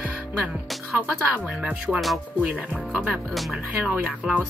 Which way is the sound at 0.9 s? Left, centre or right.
Right.